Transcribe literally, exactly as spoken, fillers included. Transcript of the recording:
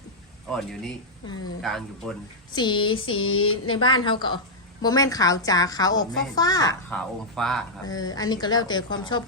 อ่อนอยู่นี่ อืม กลางอยู่บน สีสีในบ้านเขาก็บ่แม่นขาวจ๋าขาวออกฟ้าฟ้า ขาวอมฟ้าครับ เอออันนี้ก็แล้วแต่ความชอบ